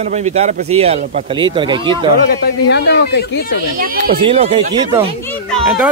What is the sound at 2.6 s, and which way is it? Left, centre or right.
Speech, left.